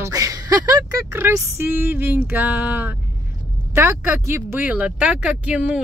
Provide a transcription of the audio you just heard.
Как красивенько. Так, как и было, так, как и нужно.